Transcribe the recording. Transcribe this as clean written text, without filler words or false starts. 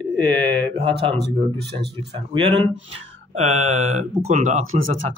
Hatamızı gördüyseniz lütfen uyarın. Bu konuda aklınıza